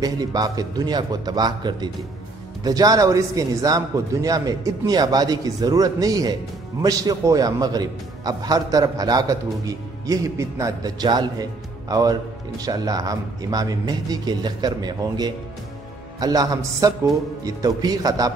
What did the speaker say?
पहले बाकी दुनिया को तबाह करती थी। दज्जाल और इसके निज़ाम को दुनिया में इतनी आबादी की ज़रूरत नहीं है, मशरिक़ हो या मगरिब, अब हर तरफ हलाकत होगी। यही फितना दज्जाल है और इंशाअल्लाह हम इमाम मेहदी के लश्कर में होंगे। अल्लाह हम सबको ये तौफीक अता।